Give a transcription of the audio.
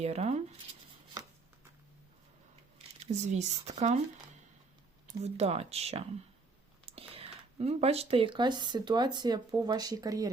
Звістка, вдача. Ну, бачите, якась ситуація по вашій кар'єрі.